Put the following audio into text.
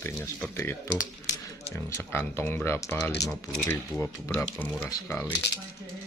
Intinya seperti itu. Yang sekantong berapa, 50.000 apa berapa, murah sekali.